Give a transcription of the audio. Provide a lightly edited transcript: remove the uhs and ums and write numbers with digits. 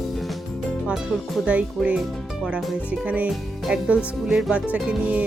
পাথর খোদাই করে করা হয়েছে। এখানে একদল স্কুলের বাচ্চাকে নিয়ে।